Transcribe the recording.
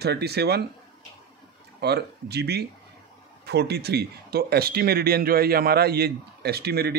37 और GB 43। तो ST meridian जो है ये हमारा, ये ST meridian.